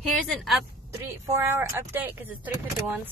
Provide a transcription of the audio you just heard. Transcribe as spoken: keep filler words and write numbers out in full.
Here's an up three, four hour update because it's three fifty-one.